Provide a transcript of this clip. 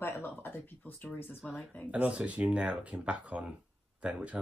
Quite a lot of other people's stories as well, I think. And also it's you now looking back on then, which I